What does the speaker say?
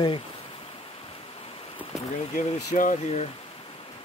We're gonna give it a shot here.